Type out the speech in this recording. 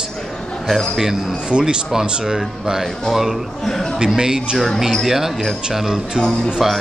Have been fully sponsored by all the major media. You have Channel 2, 5,